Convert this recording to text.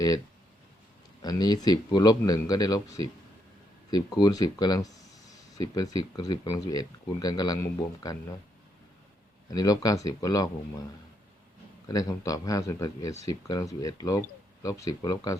11อันนี้10คูณลบ1ก็ได้ลบ10 10คูณ10กำลัง10เป็น10กับ10กำลัง11คูณกันกำลังมารวมกันเนาะ อันนี้ลบ90ก็ลอกลงมา ก็ได้คำตอบ5ส่วน81 10กำลัง11ลบลบ10ก็ลบ